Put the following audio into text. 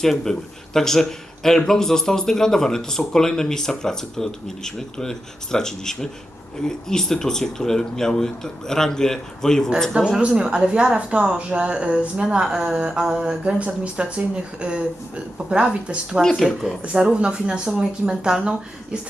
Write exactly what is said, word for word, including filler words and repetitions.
Jak były. Także Elbląg został zdegradowany. To są kolejne miejsca pracy, które tu mieliśmy, które straciliśmy. Instytucje, które miały rangę wojewódzką. Dobrze, rozumiem, ale wiara w to, że zmiana granic administracyjnych poprawi tę sytuację zarówno finansową, jak i mentalną, jest